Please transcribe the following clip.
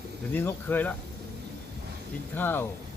เดี๋ยวนี้นกเคยละ กินข้าว